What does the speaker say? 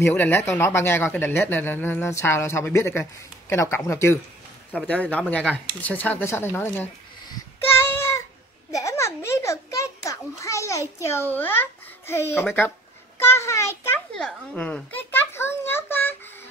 Hiểu đèn led con nói ba nghe coi cái đèn led này nó sao mới biết được cái nào cộng nào trừ. Sao mà tới nói mà nghe coi. Sát sát đây nói đây nghe. Cái để mà biết được cái cộng hay là trừ á thì có mấy cách? Có hai cách lận. Ừ. Cái cách thứ nhất á.